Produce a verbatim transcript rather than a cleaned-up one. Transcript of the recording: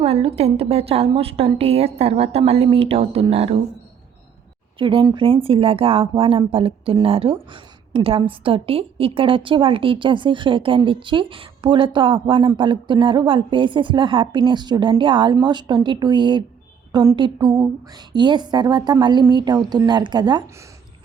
వాళ్ళు tenth batch almost twenty years తర్వాత మళ్ళీ మీట్ అవుతున్నారు. చూడండి ఫ్రెండ్స్, ఇలాగా ఆహ్వానం పలుకుతున్నారు డ్రమ్స్ తోటి. ఇక్కడ వచ్చి వాళ్ళ teachers shake hand ఇచ్చి పూలతో ఆహ్వానం పలుకుతున్నారు. వాళ్ళ ఫేసెస్లో హ్యాపీనెస్ చూడండి. Almost twenty two year twenty two years తర్వాత మళ్ళీ మీట్ అవుతున్నారు కదా.